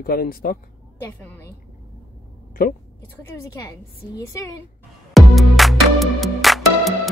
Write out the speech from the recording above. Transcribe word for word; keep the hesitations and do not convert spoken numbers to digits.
Got in stock? Definitely. Cool. As quick as you can. See you soon.